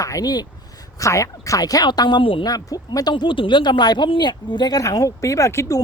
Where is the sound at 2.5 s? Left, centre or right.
Left.